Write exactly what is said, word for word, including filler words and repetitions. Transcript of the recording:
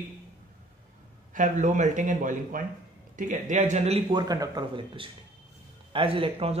Have low melting and boiling point, ठीक है। They are generally poor conductor of electricity as electrons.